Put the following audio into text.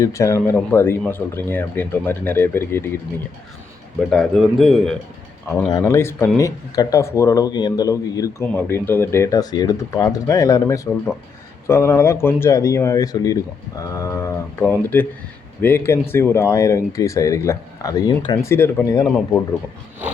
YouTube சேனலுமே ரொம்ப அதிகமாக சொல்கிறீங்க அப்படின்ற மாதிரி நிறைய பேர் கேட்டுக்கிட்டு இருந்தீங்க. பட் அது வந்து அவங்க அனலைஸ் பண்ணி கட் ஆஃப் ஓரளவுக்கு எந்த அளவுக்கு இருக்கும் அப்படின்றத டேட்டாஸ் எடுத்து பார்த்துட்டு தான் எல்லாருமே சொல்கிறோம். ஸோ அதனால தான் கொஞ்சம் அதிகமாகவே சொல்லியிருக்கோம். அப்புறம் வந்துட்டு வேக்கன்சி ஒரு 1000 இன்க்ரீஸ் ஆகிருக்குல்ல, அதையும் கன்சிடர் பண்ணி தான் நம்ம போட்டிருக்கோம்.